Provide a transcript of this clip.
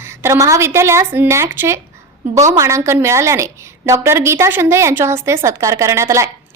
तर महाविद्यालयास नॅकचे ब मानांकन मिळाल्याने डॉक्टर गीता शिंदे यांच्या हस्ते सत्कार करण्यात आलाय.